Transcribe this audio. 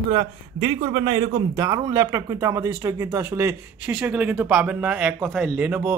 বন্ধুরা, দেরি করবেন না, এরকম দারুণ ল্যাপটপ কিন্তু আমাদের স্টক কিন্তু আসলে শেষ হয়ে গেলে কিন্তু পাবেন না। এক কথায় লেনোভো।